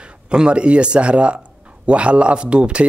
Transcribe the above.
Cumar iyo Sahra waxaa la afduubtay.